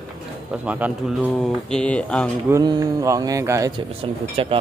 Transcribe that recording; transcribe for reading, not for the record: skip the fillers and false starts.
Terus makan dulu ki Anggun wonge kae jek pesen Gojek.